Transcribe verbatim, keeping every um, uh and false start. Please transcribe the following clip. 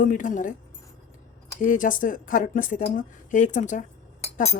मीठ घालणार आहे. हे जास्त खारट नसते, त्यामुळं हे एक चमचा टाकणार.